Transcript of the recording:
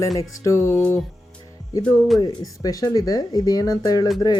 Next ಇದು special ಇದೆ. ಇದು ಏನಂತ ಹೇಳಿದ್ರೆ.